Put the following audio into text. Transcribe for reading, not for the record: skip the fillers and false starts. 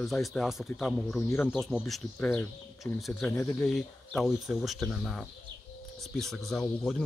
Zaista je asfalt i tamo ruiniran, to smo obišli pre, čini mi se, 2 nedelje i ta ulica je uvrštena na spisak za ovu godinu.